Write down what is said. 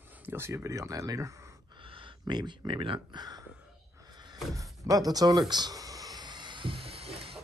You'll see a video on that later. Maybe, maybe not. But that's how it looks.